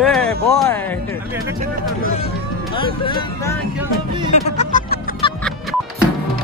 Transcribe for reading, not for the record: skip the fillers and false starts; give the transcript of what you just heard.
Hey boy.